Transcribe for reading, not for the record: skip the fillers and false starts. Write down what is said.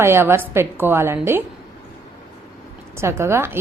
5 hours పెట్టుకోవాలండి చక్కగా.